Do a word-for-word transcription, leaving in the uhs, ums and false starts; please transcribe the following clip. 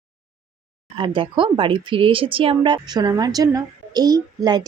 আর দেখো, বাড়ি ফিরে এসেছি আমরা। সোনামার জন্য এই লাইট।